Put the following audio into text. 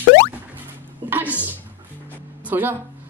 哎，瞅一下。